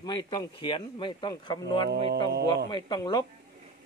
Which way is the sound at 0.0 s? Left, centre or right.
Centre.